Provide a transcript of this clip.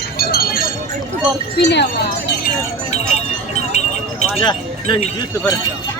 Juice ಬರ.